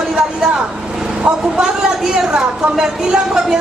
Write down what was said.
Solidaridad, ocupar la tierra, convertirla en propiedad.